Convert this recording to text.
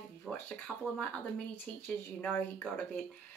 If you've watched a couple of my other mini teachers, you know he got a bit